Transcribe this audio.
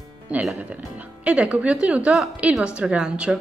nella catenella. Ed ecco qui ottenuto il vostro gancio.